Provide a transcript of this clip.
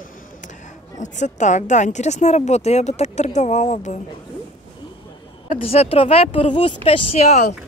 Оце так, да, интересная работа, я бы так торговала бы. J'ai trouvé pour vous spécial.